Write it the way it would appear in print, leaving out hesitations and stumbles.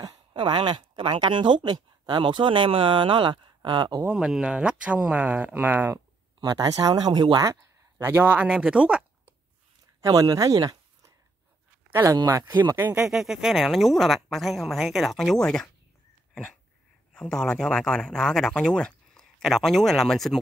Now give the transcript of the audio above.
Các bạn nè, các bạn canh thuốc đi. Tại một số anh em nói là ủa mình lắp xong mà tại sao nó không hiệu quả, là do anh em xịt thuốc á. Theo mình thấy gì nè, cái lần mà khi mà cái này nó nhú rồi bạn thấy không, bạn thấy cái đọt nó nhú rồi chưa? Nè, không to lên cho các bạn coi nè, đó cái đọt nó nhú nè, cái đọt nó nhú này là mình xịt một.